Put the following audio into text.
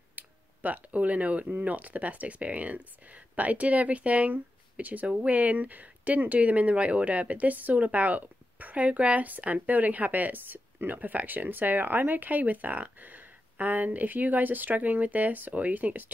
But all in all, not the best experience. But I did everything, which is a win. Didn't do them in the right order, but this is all about progress and building habits, not perfection. So I'm okay with that. And if you guys are struggling with this or you think it's